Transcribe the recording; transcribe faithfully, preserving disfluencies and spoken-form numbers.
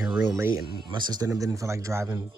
Real late, and my sister and them didn't feel like driving.